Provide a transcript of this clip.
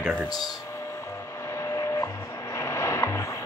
Megahertz.